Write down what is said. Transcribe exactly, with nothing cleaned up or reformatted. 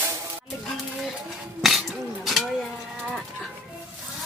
Lagi. Moya.